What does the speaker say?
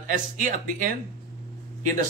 SE at the end in the